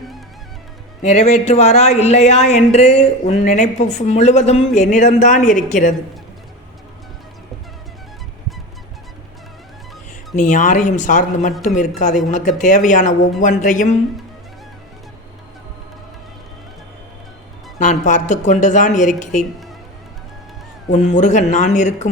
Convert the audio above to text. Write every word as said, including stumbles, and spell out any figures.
நிறைவேற்றுவாரா இல்லையா என்று உன் நினைப்பு முழுவதும் என்னிடம்தான் இருக்கிறது. நீ யாரையும் சார்ந்து மட்டும் இருக்காதே. உனக்கு தேவையான ஒவ்வொன்றையும் நான் பார்த்து கொண்டுதான் இருக்கிறேன். உன் முருகன் நான் இருக்கும்.